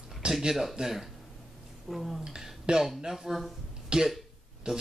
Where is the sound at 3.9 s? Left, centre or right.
Right.